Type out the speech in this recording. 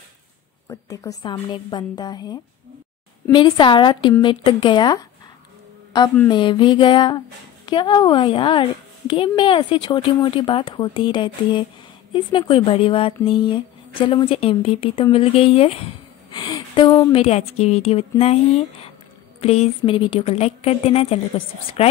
और देखो सामने एक बंदा है। मेरी सारा टीममेट तक गया, अब मैं भी गया। क्या हुआ यार, गेम में ऐसी छोटी मोटी बात होती ही रहती है, इसमें कोई बड़ी बात नहीं है। चलो मुझे MVP तो मिल गई है। तो मेरी आज की वीडियो इतना ही। प्लीज़ मेरी वीडियो को लाइक कर देना, चैनल को सब्सक्राइब।